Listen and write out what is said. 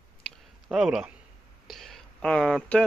Dobra. A ten